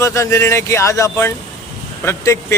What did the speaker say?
महत्त्वाचा निर्णय की आज आपण प्रत्येक.